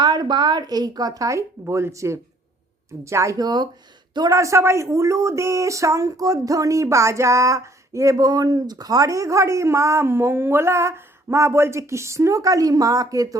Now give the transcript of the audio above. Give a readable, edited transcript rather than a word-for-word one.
বারবার এই কথাই বলছে। যাই হোক, তোরা সবাই উলু দে, শঙ্খধ্বনি বাজা এবং ঘরে ঘরে মা মঙ্গলা মা বলছে কৃষ্ণকালী মাকে।